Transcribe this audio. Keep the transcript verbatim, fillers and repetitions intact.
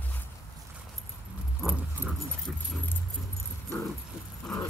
(no speech)